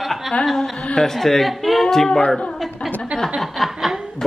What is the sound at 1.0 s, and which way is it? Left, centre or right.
Speech, centre.